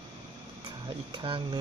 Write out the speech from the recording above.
ขาอีกข้างหนึ่ง